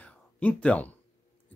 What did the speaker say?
Então,